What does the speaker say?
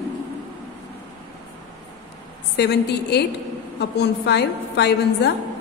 78 upon 5, 5 1 za.